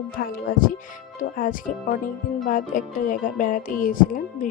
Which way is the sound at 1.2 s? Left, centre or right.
Left.